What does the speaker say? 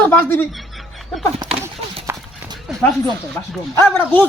বাস দিবি, বাসি দম, বাসি দম। এ বড়।